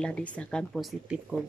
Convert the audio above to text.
Disahkan positif.